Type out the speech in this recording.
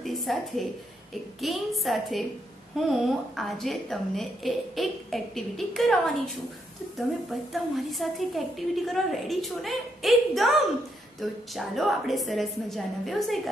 સાથે, એક ગેમ સાથે હું આજે તમને એ એક એક્ટિવિટી કરાવવાની છું. તો તમે બધા મારી સાથે એક એક્ટિવિટી કરવા રેડી છો ને? એકદમ. તો ચાલો આપણે સરસ મજાના વ્યવસાય.